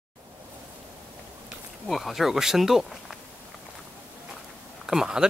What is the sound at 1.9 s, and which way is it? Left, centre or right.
Speech, centre.